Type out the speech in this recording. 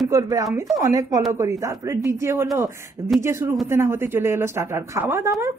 করবে, আমি তো অনেক ফলো করি। তারপরে ডিজে হলো, ডিজে শুরু হতে না হতে চলে এলো স্টার্টার। খাওয়া দাওয়ার।